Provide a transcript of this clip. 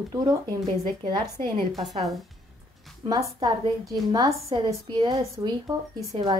Futuro en vez de quedarse en el pasado. Más tarde, Yilmaz se despide de su hijo y se va.